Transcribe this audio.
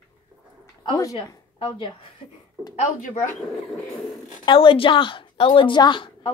Elijah. Elijah. Algebra. Elijah. Elijah.